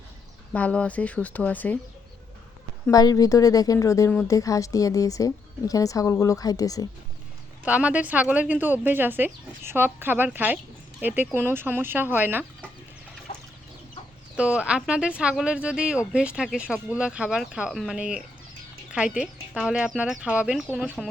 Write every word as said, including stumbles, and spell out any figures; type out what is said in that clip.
ভালো আছে, সুস্থ আছে। বাড়ির ভিতরে দেখেন রোদের মধ্যে ঘাস দিয়ে দিয়েছে, এখানে ছাগলগুলো খাইতেছে। তো আমাদের ছাগলের কিন্তু অভ্যেস আছে, সব খাবার খায়, এতে কোনো সমস্যা হয় না। তো আপনাদের ছাগলের যদি অভ্যেস থাকে সবগুলো খাবার খাওয়া মানে খাইতে, তাহলে আপনারা খাওয়াবেন, কোনো সমস্যা।